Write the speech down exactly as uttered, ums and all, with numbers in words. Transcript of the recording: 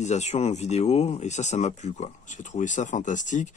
Vidéo, et ça, ça m'a plu, quoi. J'ai trouvé ça fantastique.